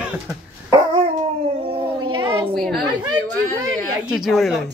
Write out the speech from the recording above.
Oh, yes. We heard you earlier. Did you really?